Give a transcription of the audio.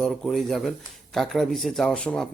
করেই যাবেন। কাঁকড়া বিচে যাওয়ার সময়।